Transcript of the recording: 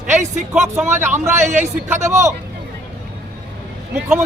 এই শিক্ষক সমাজ আমরা এই শিক্ষা দেব? মুখ্যমন্ত্রী।